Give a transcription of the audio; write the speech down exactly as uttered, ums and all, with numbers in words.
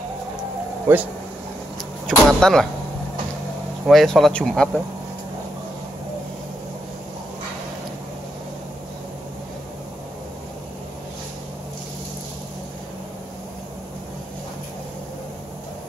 Wis Jumatan lah. Wae sholat Jumat ya.